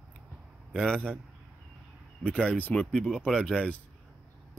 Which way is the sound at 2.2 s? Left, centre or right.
Centre.